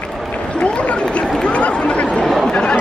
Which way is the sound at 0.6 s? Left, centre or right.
Left.